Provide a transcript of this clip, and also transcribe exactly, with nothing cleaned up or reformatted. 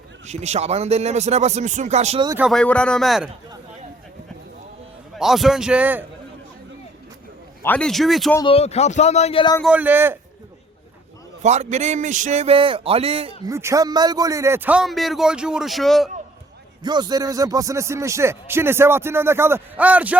Şimdi Şaban'ın derinlemesine bası Müslüm karşıladı, kafayı vuran Ömer. Az önce Ali Cüvitoğlu kaptandan gelen golle fark bire inmişti ve Ali mükemmel golüyle tam bir golcü vuruşu gözlerimizin pasını silmişti. Şimdi Sebahattin önde kaldı. Ercan.